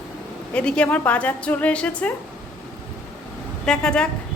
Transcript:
এদিকে আমার বাজার চলে এসেছে, দেখা যাক।